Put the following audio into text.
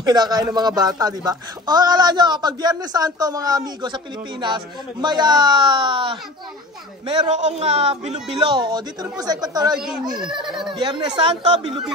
Kinakain ng mga bata, di ba? O, akala nyo, pag Biyernes Santo, mga amigo, sa Pilipinas, may merong bilo-bilo. O, dito rin po sa Equatorial Guinea. Biyernes Santo, bilo-bilo.